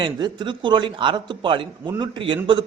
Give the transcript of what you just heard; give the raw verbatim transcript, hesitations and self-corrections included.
இணைந்து திருக்குறளின் அறத்துப்பாலின் முன்னூற்றி எண்பது.